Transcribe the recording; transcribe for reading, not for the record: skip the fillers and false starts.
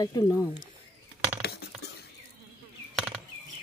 একটু নাও।